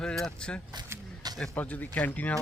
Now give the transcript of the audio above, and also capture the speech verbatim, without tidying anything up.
হয়ে যাচ্ছে। এরপর যদি ক্যান্টিনে।